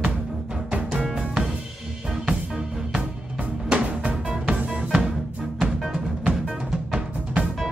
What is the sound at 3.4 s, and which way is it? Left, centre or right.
Music, right.